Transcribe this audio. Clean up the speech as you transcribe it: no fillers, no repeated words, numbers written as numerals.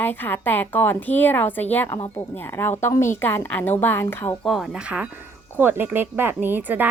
ค่ะ แต่ก่อนที่เราจะแยกเอามาปลูกเนี่ยเราต้องมีการอนุบาลเขาก่อนนะคะ ขวดเล็กๆ แบบนี้จะได้